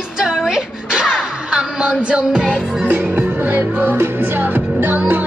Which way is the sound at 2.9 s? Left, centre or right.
Right.